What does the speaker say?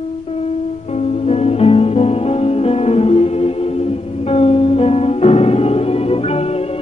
(no speech)